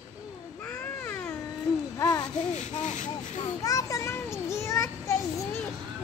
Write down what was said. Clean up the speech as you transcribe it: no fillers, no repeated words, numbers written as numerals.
Enggak, cuma dijilat kayak gini.